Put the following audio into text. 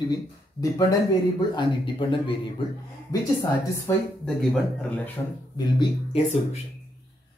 Between dependent variable and independent variable which satisfy the given relation will be a solution.